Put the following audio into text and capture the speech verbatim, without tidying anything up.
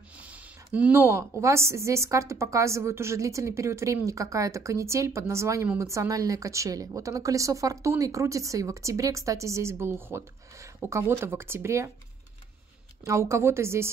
Но у вас здесь карты показывают уже длительный период времени какая-то канитель под названием эмоциональные качели. Вот оно, колесо фортуны, крутится, и в октябре, кстати, здесь был уход. У кого-то в октябре, а у кого-то здесь.